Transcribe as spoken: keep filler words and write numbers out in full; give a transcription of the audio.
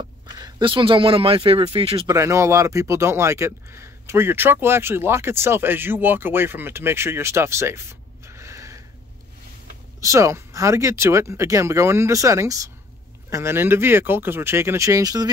This one's on one of my favorite features, but I know a lot of people don't like it. It's where your truck will actually lock itself as you walk away from it to make sure your stuff's safe. So, how to get to it. Again, we're going into settings, and then into vehicle, 'cause we're taking a change to the vehicle.